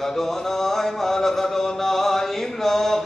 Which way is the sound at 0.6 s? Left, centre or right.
Centre.